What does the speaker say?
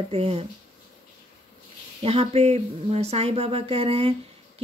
कहते हैं। यहाँ पे साईं बाबा कह रहे हैं।